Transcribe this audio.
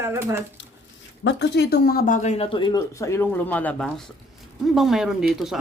Lalabas. Ba't kasi itong mga bagay na to sa ilong lumalabas? Ano bang meron dito sa